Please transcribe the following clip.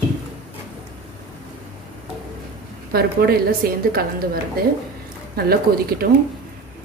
பருப்போடு எல்லாம் சேர்ந்து கலந்து வருது. நல்லா கொதிக்கட்டும்.